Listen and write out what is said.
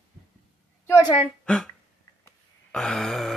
Your turn.